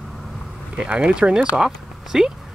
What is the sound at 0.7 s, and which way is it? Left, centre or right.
Speech, centre.